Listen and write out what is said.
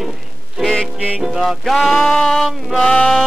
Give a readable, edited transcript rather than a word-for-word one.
Kicking the gong.